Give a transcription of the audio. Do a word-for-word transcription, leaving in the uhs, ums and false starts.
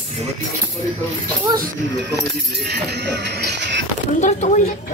Ons honderd toilet.